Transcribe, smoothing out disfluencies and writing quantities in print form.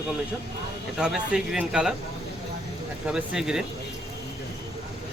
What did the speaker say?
Combination. এটা হবে sea green colour, একটা হবে সি গ্রিন।